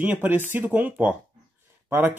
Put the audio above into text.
Parecido com um pó, para